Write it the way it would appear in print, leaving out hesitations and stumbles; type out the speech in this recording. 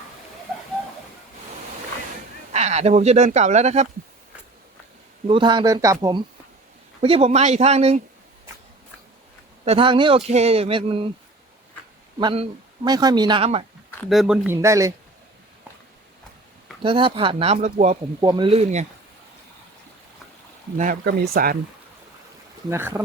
เดี๋ยวผมจะเดินกลับแล้วนะครับ ดูทางเดินกลับผม เมื่อกี้ผมมาอีกทางหนึ่ง แต่ทางนี้โอเคมันไม่ค่อยมีน้ำอ่ะ เดินบนหินได้เลย ถ้าผ่านน้ำแล้วกลัวผมกลัวมันลื่นไง นะครับ ก็มีสาร นะครับ